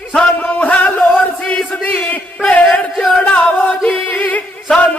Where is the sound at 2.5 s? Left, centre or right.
Left.